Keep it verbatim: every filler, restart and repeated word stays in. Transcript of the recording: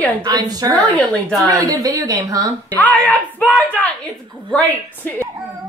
I'm It's sure. Brilliantly done. It's a really good video game, huh? I am Sparta! It's great!